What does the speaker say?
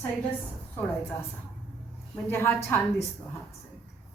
साईडच सोडायचा असा, म्हणजे हा छान दिसतो हा साईड.